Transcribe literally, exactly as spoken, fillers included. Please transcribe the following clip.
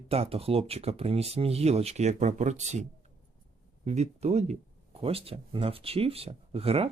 Тато хлопчика приніс їм гілочки, як прапорці. Відтоді Костя навчився грати.